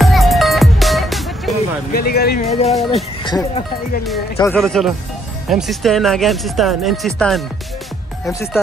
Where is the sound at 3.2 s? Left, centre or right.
Centre.